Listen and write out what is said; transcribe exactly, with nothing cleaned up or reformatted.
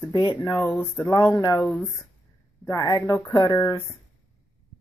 The bent nose, the long nose, diagonal cutters.